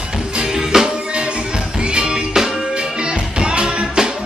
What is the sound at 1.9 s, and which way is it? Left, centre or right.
Music, right.